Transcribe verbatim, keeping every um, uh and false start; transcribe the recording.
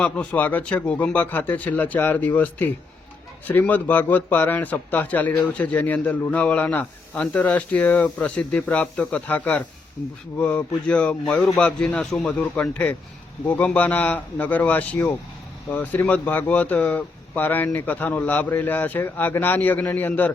આપનું સ્વાગત છે. ઘોઘંબા ખાતે છેલ્લા ચાર દિવસથી શ્રીમદ ભાગવત પારાયણ સપ્તાહ ચાલી રહ્યું છે, જેની અંદર લુણાવાડાના આંતરરાષ્ટ્રીય પ્રસિદ્ધિ પ્રાપ્ત કથાકાર પૂજ્ય મયુર બાપજીના સુમધુર કંઠે ઘોઘંબાના નગરવાસીઓ અ, શ્રીમદ ભાગવત અ, પારાયણની કથાનો લાભ લઈ રહ્યા છે. આ જ્ઞાન યજ્ઞની અંદર.